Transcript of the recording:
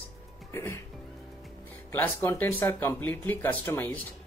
Class contents are completely customized.